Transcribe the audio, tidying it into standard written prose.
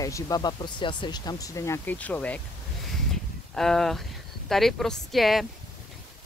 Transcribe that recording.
Žibaba prostě asi, když tam přijde nějaký člověk. Tady prostě.